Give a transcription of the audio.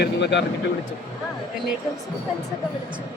എന്നൊക്കെ അറിഞ്ഞിട്ട് വിളിച്ചു. ആ, റിലേറ്റീവ്സും ഫ്രണ്ട്സൊക്കെ വിളിച്ചു.